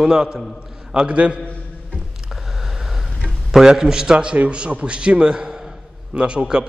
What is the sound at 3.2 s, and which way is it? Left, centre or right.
A man's voice, centre.